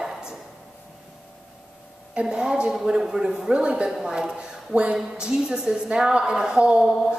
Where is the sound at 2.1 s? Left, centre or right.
Centre.